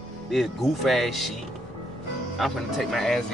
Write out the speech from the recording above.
This goof ass shit. I'm finna take my ass.